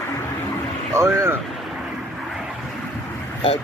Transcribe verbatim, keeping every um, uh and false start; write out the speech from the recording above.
Oh yeah.